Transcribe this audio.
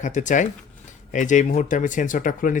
দেখাতে চাই। এই যে এই মুহূর্তে আমি সেন্সরটা খুলে।